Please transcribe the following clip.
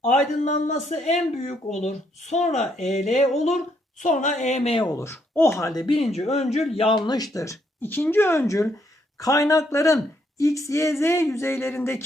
Aydınlanması en büyük olur. Sonra EL olur. Sonra EM olur. O halde birinci öncül yanlıştır. İkinci öncül kaynakların X, Y, Z yüzeylerindeki